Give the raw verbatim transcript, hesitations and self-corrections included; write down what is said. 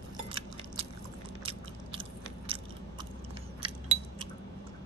(no speech)